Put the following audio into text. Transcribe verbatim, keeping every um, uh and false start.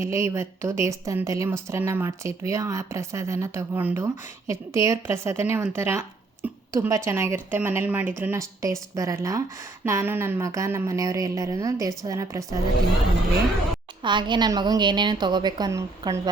ಇವತ್ತು ದೇವಸ್ಥಾನದಲ್ಲಿ ಮೊಸರನ್ನ ಮಾಡಿಸಿದ್ವಿ. ಆ ಪ್ರಸಾದನ ತಗೊಂಡು, ದೇವ್ರ ಪ್ರಸಾದನೇ ಒಂಥರ ತುಂಬ ಚೆನ್ನಾಗಿರುತ್ತೆ. ಮನೇಲಿ ಮಾಡಿದ್ರೂ ಅಷ್ಟು ಟೇಸ್ಟ್ ಬರಲ್ಲ. ನಾನು, ನನ್ನ ಮಗ, ನಮ್ಮ ಮನೆಯವರು ಎಲ್ಲರೂ ದೇವಸ್ಥಾನ ಪ್ರಸಾದ ತಿನ್ಕೊಂಡ್ವಿ. ಹಾಗೆ ನನ್ನ ಮಗಂಗೆ ಏನೇನು ತೊಗೋಬೇಕು ಅಂದ್ಕೊಂಡ್ವಲ್ಲ.